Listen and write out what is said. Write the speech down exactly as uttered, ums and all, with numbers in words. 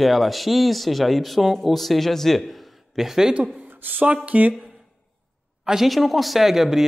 Ela X, seja Y ou seja Z. Perfeito? Só que a gente não consegue abrir